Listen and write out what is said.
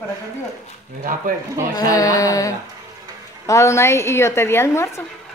Mira, pues, todo. Adonai, y yo te di almuerzo.